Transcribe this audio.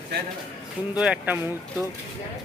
সুন্দর একটা মুহূর্ত।